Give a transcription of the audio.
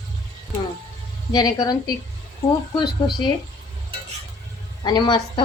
जेणेकरून ती खूप खुशखुशीत आणि मस्त.